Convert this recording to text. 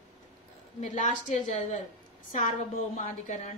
మీరు last year చదివారు సార్వభౌమాధికారం.